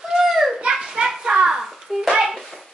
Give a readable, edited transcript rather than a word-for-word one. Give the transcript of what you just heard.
That's better. Wait.